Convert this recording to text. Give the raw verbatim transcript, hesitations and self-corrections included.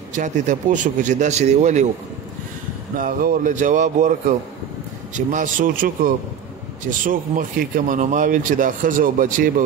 چاته تپوس وکړ چې داسې دی ولې وکړ؟ نو هغه ورله جواب ورکړ چې ما سوچ وکړ چې څوک مخکې کړم، نو ما ویل چې دا ښځه او بچی به.